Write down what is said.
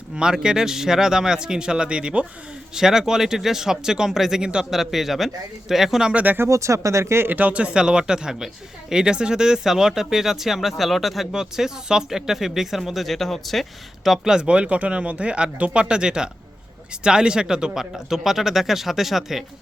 মার্কেটের সেরা দামে আজকে ইনশাল্লাহ দিয়ে দিব। সেরা কোয়ালিটির ড্রেস সবচেয়ে কম প্রাইসে কিন্তু আপনারা পেয়ে যাবেন। তো এখন আমরা দেখাবো হচ্ছে আপনাদেরকে, এটা হচ্ছে সালোয়ারটা থাকবে। এই ড্রেসের সাথে যে সালোয়ারটা পেয়ে যাচ্ছি আমরা, সালোয়ারটা থাকবে হচ্ছে সফট একটা ফেব্রিক্সের মধ্যে, যেটা হচ্ছে top class boil কটনের মধ্যে। আর দোপাট্টা যেটা স্টাইলিশ একটা দোপাট্টা, দোপাট্টাটা দেখার সাথে সাথে।